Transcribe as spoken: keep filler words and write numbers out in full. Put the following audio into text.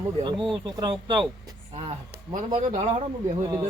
હું બેહું. હું છોકરા ઉગતા આવું. હા, મને બધો ઢાળો હાડો, હું બેહું એટલે.